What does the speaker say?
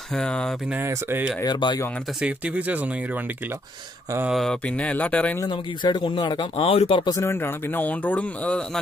പിന്നെ എയർ ബാഗോ അങ്ങനത്തെ safety features ഒന്നും ഈ ഒരു വണ്ടിക്കില്ല. പിന്നെ എല്ലാ ടെറൈനിലും നമുക്ക് ഈസിയായിട്ട് കൊണ്ടു നടക്കാം, ആ ഒരു പർപ്പസിന് വേണ്ടിയാണ്. പിന്നെ ഓൺ റോഡും.